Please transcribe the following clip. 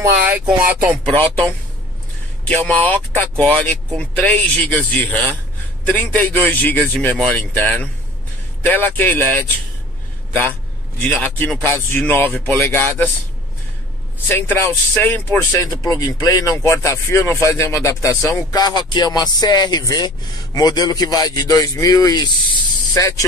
Uma Icon Atom Proton, que é uma octa-core com 3 GB de RAM, 32 GB de memória interna, tela QLED, tá? Aqui no caso de 9 polegadas, central 100% plug and play, não corta fio, não faz nenhuma adaptação. O carro aqui é uma CRV, modelo que vai de 2007.